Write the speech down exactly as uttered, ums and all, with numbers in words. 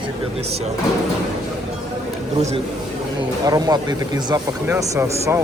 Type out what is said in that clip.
п'ятдесят. Друзі, ну, ароматний такий запах м'яса, сала.